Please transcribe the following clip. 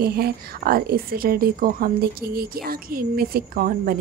हैं और इस सैटरडे को हम देखेंगे कि आखिर इनमें से कौन बने।